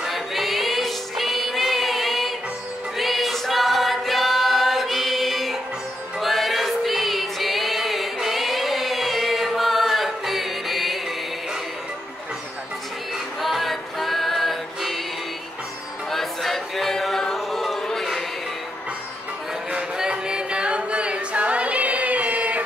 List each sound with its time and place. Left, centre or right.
0.0 s music: centre
3.0 s choir: centre
13.4 s music: centre
16.1 s music: centre
19.7 s a capella: centre